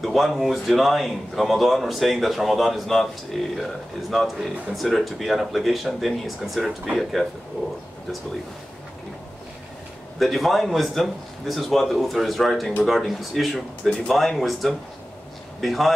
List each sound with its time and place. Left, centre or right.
0.0 s speech: centre
10.1 s speech: centre